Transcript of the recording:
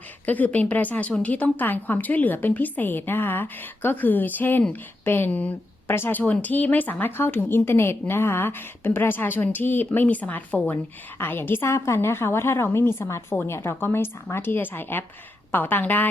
ก็คือเป็นประชาชนที่ต้องการความช่วยเหลือเป็นพิเศษนะคะ ก็คือเช่นเป็นประชาชนที่ไม่สามารถเข้าถึงอินเทอร์เน็ตนะคะ เป็นประชาชนที่ไม่มีสมาร์ทโฟนอย่างที่ทราบกันนะคะ ว่าถ้าเราไม่มีสมาร์ทโฟนเนี่ยเราก็ไม่สามารถที่จะใช้แอปเป๋าตังได้